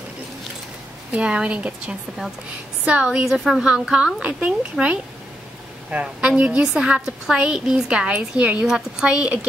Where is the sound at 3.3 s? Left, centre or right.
Centre.